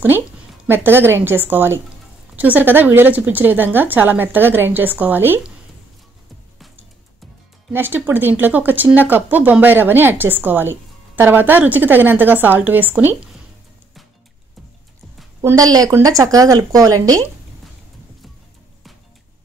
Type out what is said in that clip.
మెత్తగా గ్రైండ్ చేసుకోవాలి. చూసారు కదా, వీడియోలో చూపించిన విధంగా చాలా మెత్తగా గ్రైండ్ చేసుకోవాలి. నెక్స్ట్ ఇప్పుడు దీంట్లోకి ఒక చిన్న కప్పు బొంబాయి రవ్వని యాడ్ చేసుకోవాలి. తర్వాత రుచికి తగినంతగా సాల్ట్ వేసుకుని ఉండలు లేకుండా చక్కగా కలుపుకోవాలండి.